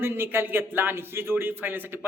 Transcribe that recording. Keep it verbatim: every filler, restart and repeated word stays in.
निकाल घेतला आणि ही जोडी फायनलसाठी.